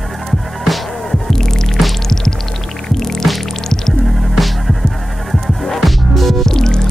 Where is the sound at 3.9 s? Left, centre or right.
Centre.